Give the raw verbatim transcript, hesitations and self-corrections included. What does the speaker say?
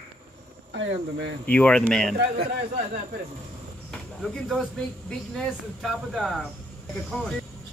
I am the man. You are the man. Look at those big, big nests on top of the, the cone.